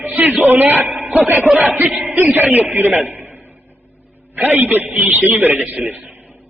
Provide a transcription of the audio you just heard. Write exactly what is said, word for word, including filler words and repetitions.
Siz ona Coca-Cola hiç imkan yok, yürümez. Kaybettiği şeyi vereceksiniz.